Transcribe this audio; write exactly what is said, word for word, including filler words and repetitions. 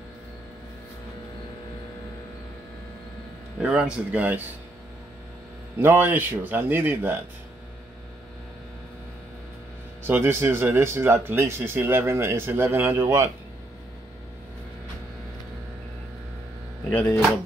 It runs it, guys. No issues. I needed that. So this is, uh, this is at least it's eleven it's eleven hundred watt. I got the